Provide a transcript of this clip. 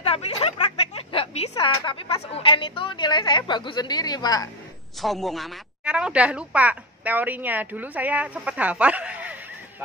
Tapi saya prakteknya nggak bisa. Tapi pas UN itu nilai saya bagus sendiri, Pak. Sombong amat. Sekarang udah lupa teorinya. Dulu saya cepet hafal.